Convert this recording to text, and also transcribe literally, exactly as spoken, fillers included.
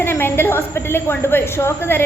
Mental ഹോസ്പിറ്റലിൽ കൊണ്ടുപോയി shock.